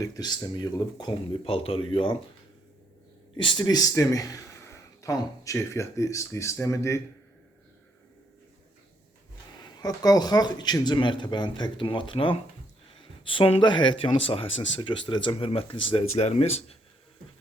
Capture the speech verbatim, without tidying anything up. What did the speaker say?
Elektrik sistemi yığılıb, kombi, paltar yuyan. İstilik sistemi tam keyfiyyətli istilik sistemidir. Qalxaq ikinci mərtəbənin təqdimatına. Sonda həyətyanı sahəsini sizə göstərəcəm, hörmətli izləyicilərimiz.